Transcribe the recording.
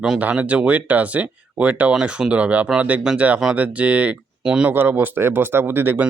এবং ধানের যে ওয়েটটা আছে, ওয়েটটাও অনেক সুন্দর হবে। আপনারা দেখবেন যে আপনাদের যে অন্য কারো বস্তা প্রতি দেখবেন।